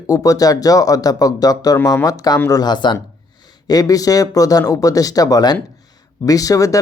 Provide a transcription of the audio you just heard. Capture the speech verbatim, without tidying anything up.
উপাচার্য অধ্যাপক ডক্টর মোহাম্মদ কামরুল হাসান। এ বিষয়ে প্রধান উপদেষ্টা বলেন, বিশ্ববিদ্যালয়।